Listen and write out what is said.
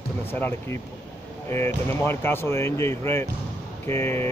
Pertenecer al equipo. Tenemos el caso de NJ Red, que